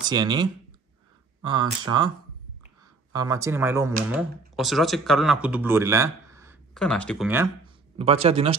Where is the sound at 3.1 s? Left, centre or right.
Centre.